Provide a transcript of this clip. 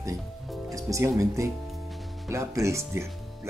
Especialmente la